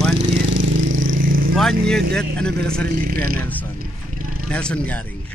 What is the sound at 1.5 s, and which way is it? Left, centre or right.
Speech, centre.